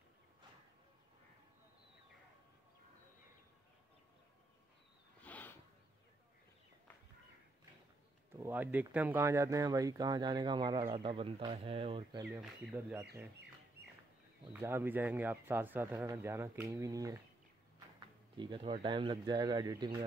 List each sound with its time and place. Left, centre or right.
5.2 s a sound: centre
8.4 s speech: centre
12.2 s speech: centre
14.5 s speech: centre
18.4 s speech: right